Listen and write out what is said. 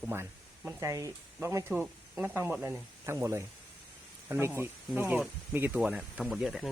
กุมาร มันใจบอกไม่ถูกมันทั้งหมดเลยนี่ ทั้งหมดเลย มันมีกี่ ทั้งหมด มีกี่ตัวเนี่ยทั้งหมดเยอะเนี่ย